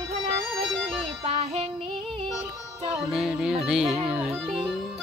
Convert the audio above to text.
พนาวดีป่าแห่งนี้ เจ้าลืมมันแล้วติ